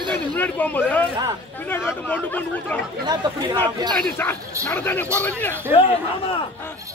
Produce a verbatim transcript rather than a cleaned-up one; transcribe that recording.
முன்னாடி போகும்போது பின்னாடி வந்து மொண்டு மொண்டு ஊத்துறான். பின்னாடி சார் நடந்தானே போறீங்க. மாமா.